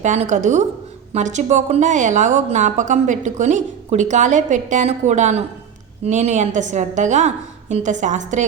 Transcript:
చెప్పాను కదూ! మర్చిపోకుండా ఎలాగో జ్ఞాపకం పెట్టుకుని కుడికాలే పెట్టాను కూడాను. నేను ఎంత శ్రద్ధగా, ఇంత శాస్త్రీయ.